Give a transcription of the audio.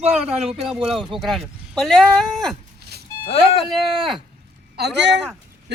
બરાબર, તાણે હું પેલા બોલાવો છોકરાને. પલ્લે, એ પલ્લે, આવજે.